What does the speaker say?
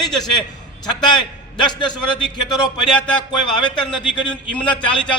જશે. છતાંય 10-10 વર્ષથી ખેતરો પડ્યા હતા, કોઈ વાવેતર નથી કર્યું, એમના ચાલી ચાલી.